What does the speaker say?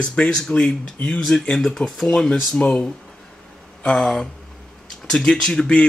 It's basically use it in the performance mode to get you to be